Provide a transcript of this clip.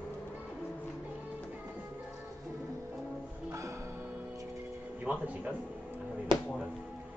You want the chicas? I have enough chicas.